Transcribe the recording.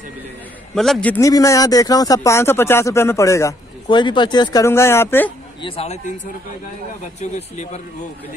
मतलब जितनी भी मैं यहाँ देख रहा हूँ सब 550 रुपये में पड़ेगा। कोई भी परचेस करूंगा यहाँ पे। ये 350 रुपए का आएगा। बच्चों के स्लीपर वो।